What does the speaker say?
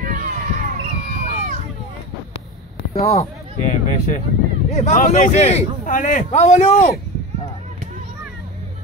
No. Bien, Pelle. Bien, ¡vamos, Luqui! ¡Dale! ¡Vamos, Lu!